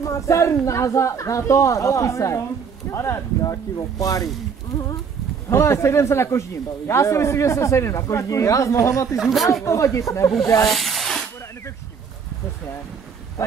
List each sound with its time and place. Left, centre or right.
0.0 s speech: left
3.7 s speech: left
5.5 s speech: left
9.1 s speech: centre
9.7 s speech: left
10.7 s a sound: centre